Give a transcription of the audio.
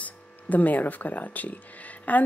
the mayor of Karachi. And